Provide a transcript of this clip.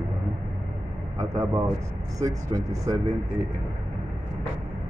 At about 6:27 a.m.